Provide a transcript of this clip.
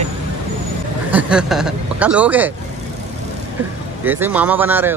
पक्का लोग है, जैसे ही मामा बना रहे हो।